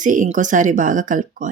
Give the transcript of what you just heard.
ఇంకోసారి బాగా కలుపుకోవాలి.